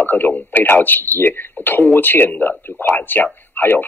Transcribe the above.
各种配套企业拖欠的就款项，还有。